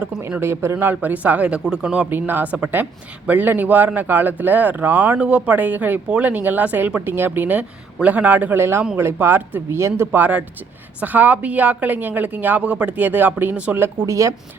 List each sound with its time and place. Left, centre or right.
0.2 s speech: right; by 2.0 s centre
2.0 s speech: right
10.1 s speech: centre
14.1 s speech: right